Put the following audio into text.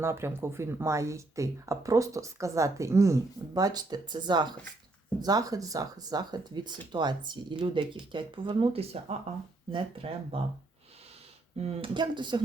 Напрямку він має йти, а просто сказати ні. От бачите, це захист. Захист, захист, захист від ситуації. І люди, які хочуть повернутися, не треба. Як досягнути?